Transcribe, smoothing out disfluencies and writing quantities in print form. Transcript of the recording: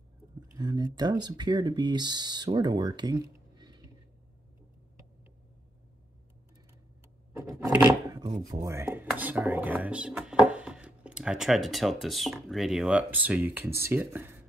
And it does appear to be sort of working. Oh boy, sorry guys. I tried to tilt this radio up so you can see it.